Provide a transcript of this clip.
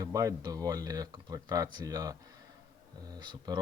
Доволі комплектація.